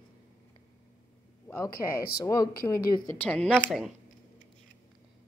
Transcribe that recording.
Okay, so what can we do with the 10? Nothing.